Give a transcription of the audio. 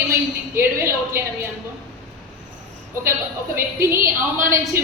ఏమైంది? 7,000 ఓట్లేనా మీ అనుభవం? ఒక వ్యక్తిని అవమానించే.